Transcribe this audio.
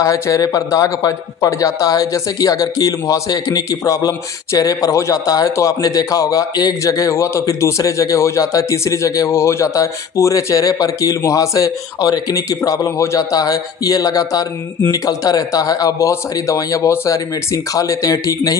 है, चेहरे पर दाग पड़ जाता है। जैसे कि अगर कील मुहासे एक्ने की प्रॉब्लम चेहरे पर हो जाता है तो आपने देखा होगा एक जगह हुआ तो फिर दूसरे जगह हो जाता है, तीसरी जगह वो हो जाता है, पूरे चेहरे पर कील मुहासे और एक्ने की प्रॉब्लम हो जाता है। ये लगातार निकलता रहता है। आप बहुत सारी दवाइयाँ, बहुत सारी मेडिसिन खा लेते हैं, ठीक नहीं।